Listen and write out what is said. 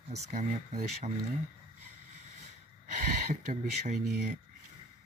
আজকে আমি আপনাদের সামনে একটা বিষয় নিয়ে।